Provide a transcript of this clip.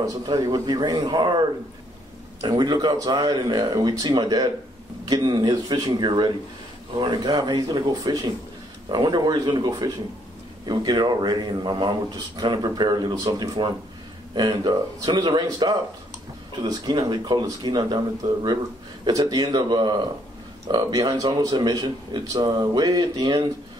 Sometimes it would be raining hard, and we'd look outside and we'd see my dad getting his fishing gear ready. Oh my God, man, he's gonna go fishing. I wonder where he's gonna go fishing. He would get it all ready, and my mom would just kind of prepare a little something for him. And as soon as the rain stopped, to the esquina, they call the esquina down at the river. It's at the end of behind San Jose Mission. It's way at the end.